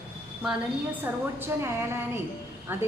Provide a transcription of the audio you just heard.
माननीय सर्वोच्च न्यायालयाने आदेश.